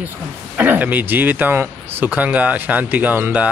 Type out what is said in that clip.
అంటే మీ జీవితం సుఖంగా శాంతిగా ఉందా?